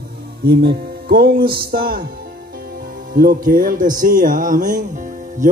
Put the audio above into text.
Y me consta lo que él decía. Amén.